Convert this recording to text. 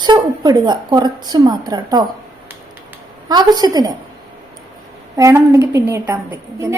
ഉപ്പിടുക, കുറച്ച് മാത്രം കേട്ടോ, ആവശ്യത്തിന്. വേണമെന്നുണ്ടെങ്കിൽ പിന്നെ ഇട്ടാൽ മതി. പിന്നെ.